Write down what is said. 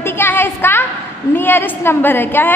क्या है इसका नियरेस्ट नंबर है, क्या है?